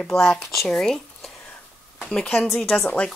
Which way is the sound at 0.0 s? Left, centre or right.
Centre.